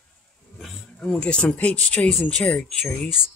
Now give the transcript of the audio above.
I'm going to get some peach trees and cherry trees.